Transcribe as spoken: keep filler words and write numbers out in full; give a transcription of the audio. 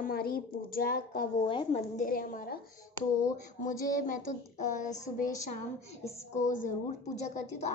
हमारी पूजा का वो है, मंदिर है हमारा। तो मुझे मैं तो सुबह शाम इसको ज़रूर पूजा करती हूँ। तो।